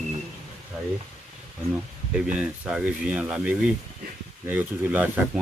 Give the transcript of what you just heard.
Sa ye, non. Ebyen, sa revient la mairie. Men yo toujou la chak mwa.